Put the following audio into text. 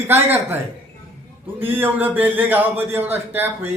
काय करताय तुम्ही? एवढं बेल्हे गावामध्ये एवढा स्टॅफ आहे.